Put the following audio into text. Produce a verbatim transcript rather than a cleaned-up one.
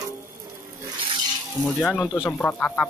Kemudian untuk semprot atap.